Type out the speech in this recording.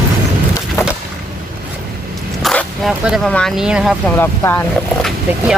นะครับก็จะประมาณนี้นะครับสำหรับการ ตะกี้